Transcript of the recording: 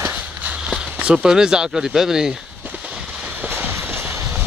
Jsou pevný základy, pevný.